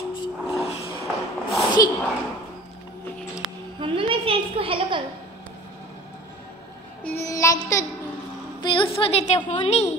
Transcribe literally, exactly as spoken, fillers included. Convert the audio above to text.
Mummy, मेरे friends को hello करो। लाइक तो व्यूज तो देते हो नहीं।